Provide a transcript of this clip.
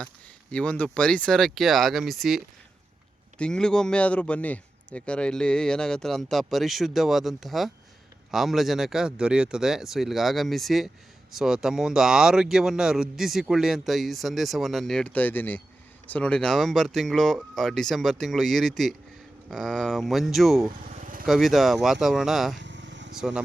ಈ ಒಂದು ಪರಿಸರಕ್ಕೆ ಆಗಮಿಸಿ ತಿಂಗಳಿಗೊಮ್ಮೆ ಆದರೂ ಬನ್ನಿ. ಯಾಕಂದರೆ ಇಲ್ಲಿ ಏನಾಗುತ್ತೆ, ಅಂಥ ಪರಿಶುದ್ಧವಾದಂತಹ ಆಮ್ಲಜನಕ ದೊರೆಯುತ್ತದೆ. ಸೊ ಇಲ್ಲಿಗೆ ಆಗಮಿಸಿ ಸೊ ತಮ್ಮ ಒಂದು ಆರೋಗ್ಯವನ್ನು ವೃದ್ಧಿಸಿಕೊಳ್ಳಿ ಅಂತ ಈ ಸಂದೇಶವನ್ನು ನೀಡ್ತಾ ಇದ್ದೀನಿ. ಸೊ ನೋಡಿ, ನವೆಂಬರ್ ತಿಂಗಳು, ಡಿಸೆಂಬರ್ ತಿಂಗಳು ಈ ರೀತಿ ಮಂಜು ಕವಿದ ವಾತಾವರಣ. ಸೊ ನಮ್ಮ.